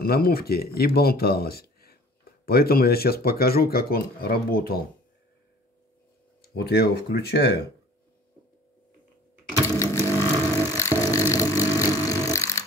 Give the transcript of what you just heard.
На муфте и болталась. Поэтому я сейчас покажу, как он работал. Вот я его включаю.